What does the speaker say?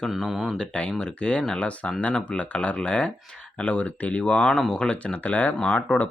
இன்னமும் வந்து டைம் இருக்குது. நல்லா சந்தன பிள்ளை கலரில் நல்ல ஒரு தெளிவான முகலட்சணத்தில் மாட்டோட.